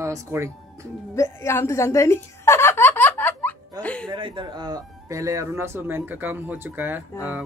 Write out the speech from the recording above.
Scoring? हम तो जानते ही नहीं। मेरा इधर पहले अरुणाचल मैन का काम हो चुका है।